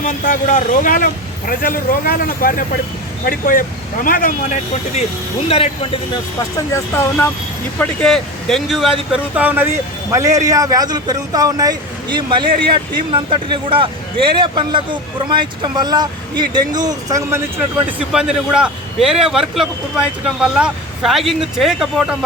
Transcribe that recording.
అంతా కూడా ప్రజలు రోగాలను బారిన పడిపోయే ప్రమాదం అనేటువంటిది ఉందనేటువంటిది మేము స్పష్టం చేస్తూ ఉన్నాం. ఇప్పటికే డెంగ్యూ వ్యాధి పెరుగుతూ ఉన్నది, మలేరియా వ్యాధులు పెరుగుతూ ఉన్నాయి. ఈ మలేరియా టీం అంతటిని కూడా వేరే పనులకు పురమాయించడం వల్ల, ఈ డెంగ్యూ సంబంధించినటువంటి సిబ్బందిని కూడా వేరే వర్క్లకు పురమాయించడం వల్ల, ఫ్యాగింగ్ చేయకపోవటం.